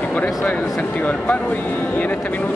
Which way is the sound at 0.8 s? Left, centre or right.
Left.